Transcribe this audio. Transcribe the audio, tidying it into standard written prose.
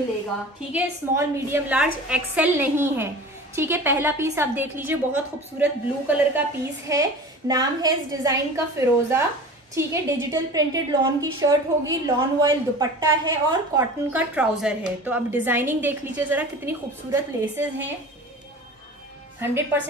मिलेगा, ठीक है। Small, medium, large, XL नहीं है, ठीक है। पहला पीस आप देख लीजिए, बहुत खूबसूरत ब्लू कलर का पीस है, नाम है इस डिजाइन का फिरोजा, ठीक है। Digital printed lawn की शर्ट होगी, लॉन वॉयल दुपट्टा है और कॉटन का ट्राउजर है। तो अब डिजाइनिंग देख लीजिए जरा, कितनी खूबसूरत लेसेस हैं। 100%